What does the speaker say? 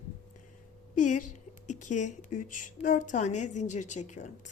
1, 2, 3, 4 tane zincir çekiyorum.